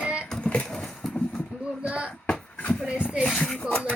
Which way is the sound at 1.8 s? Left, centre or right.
Right.